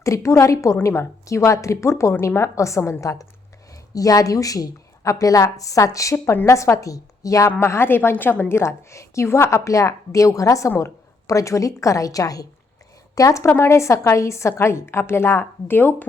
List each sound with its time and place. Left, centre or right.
0.0 s a woman's voice: left
7.6 s a woman's voice: left
13.5 s a woman's voice: left